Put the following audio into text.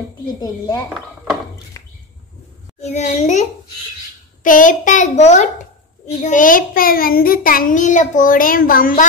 ஒட்டிக்கிட்டு இல்லை. இது வந்து பேப்பர் போட். இது பேப்பர் வந்து தண்ணியில போடேன் வம்பா.